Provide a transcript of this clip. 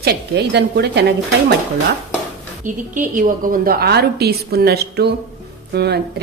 ಚಕ್ಕೆ, ಇದನ್ನು ಕೂಡ ಚೆನ್ನಾಗಿ ಫ್ರೈ ಮಾಡಿಕೊಳ್ಳುವ. ಇದಕ್ಕೆ ಇವಾಗ ಒಂದು 6 ಟೀ ಸ್ಪೂನ್ನಷ್ಟು.